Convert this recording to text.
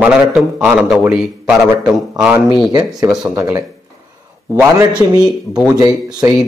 மலரட்டும், ஆனந்த ஒளி பரவட்டும். ஆன்மீக சிவசொந்தங்களே, வரலட்சுமி பூஜை செய்து.